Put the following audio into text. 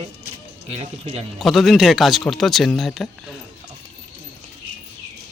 এরা কিছু জানি না। কতদিন থেকে কাজ করতো চেন্নাইতে?